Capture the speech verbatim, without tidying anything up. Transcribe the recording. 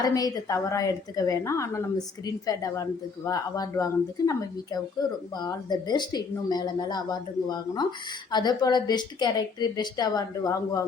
யாருமே இதை தவறாக எடுத்துக்க வேணாம். ஆனால் நம்ம ஸ்க்ரீன் ஃபேர் அவார்டுக்கு வா அவார்டு வாங்கினதுக்கு நம்ம விகாவுக்கு ரொம்ப all the best. இன்னும் மேலே மேலே அவார்டுங்க வாங்கணும். அதே போல் best character, best award வாங்குவாங்க.